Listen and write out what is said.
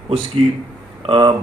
उसकी।